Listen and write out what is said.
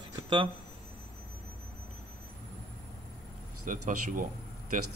Графиката. След това ще го тествам.